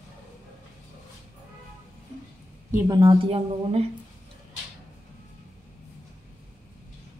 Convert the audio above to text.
ये बना दिया हम लोगों ने।